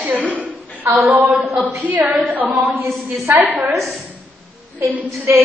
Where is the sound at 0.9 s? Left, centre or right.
Right.